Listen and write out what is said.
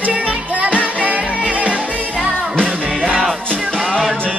We'll meet out under.